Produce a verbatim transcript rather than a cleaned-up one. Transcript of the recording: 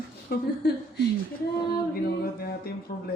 Grabe. Ginulot natin yung problema.